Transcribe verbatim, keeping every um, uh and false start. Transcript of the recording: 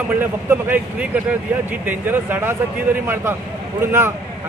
म्हणलें फक्त म्हाका एक ट्री कटर दिया, जी डेंजरस झाडां आसा ती तरी मारता, पूण ना.